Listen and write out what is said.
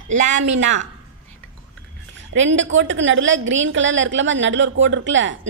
Lamina. ரெண்டு கோட்டுக்கு நடுவில் க்ரீன் கலரில் இருக்குல்ல, அந்த நடுவில் ஒரு கோடு இருக்குல்ல.